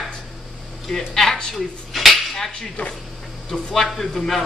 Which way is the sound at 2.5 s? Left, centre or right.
Left.